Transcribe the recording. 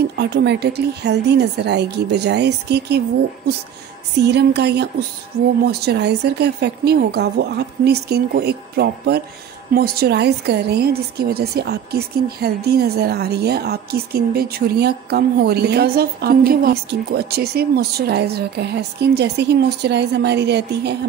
Automatically healthy नज़र आएगी, बजाय इसके कि वो उस सीरम का या उस वो मॉइस्चराइज़र का इफ़ेक्ट नहीं होगा। वो आप अपनी स्किन को एक प्रॉपर मॉइस्चराइज़ कर रहे हैं, जिसकी वजह से आपकी स्किन हेल्दी नज़र आ रही है, आपकी स्किन पे झुर्रियाँ कम हो रही हैं because of आपने वो स्किन को अच्छे से मॉइस्चराइज रखा है। स्किन जैसे ही मॉइस्चराइज हमारी रहती है,